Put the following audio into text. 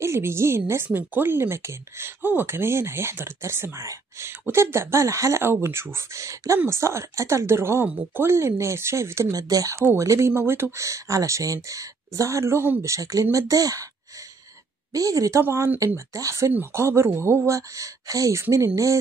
اللي بيجيه الناس من كل مكان، هو كمان هيحضر الدرس معاه. وتبدأ بقى الحلقة وبنشوف لما صقر قتل درغام وكل الناس شافت المداح هو اللي بيموته علشان ظهر لهم بشكل المداح. بيجري طبعا المداح في المقابر وهو خايف من الناس.